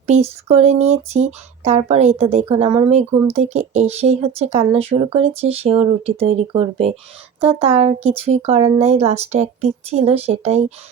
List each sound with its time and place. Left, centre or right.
0.1 s speech: right